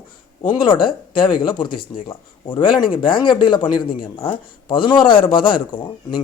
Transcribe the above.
உங்களோட தேவைகளை பூர்த்தி செஞ்சுக்கலாம். ஒருவேளை நீங்கள் பேங்க் எஃப்டியில் பண்ணியிருந்தீங்கன்னா 11,000 ரூபாய் தான் இருக்கும். நீங்கள்.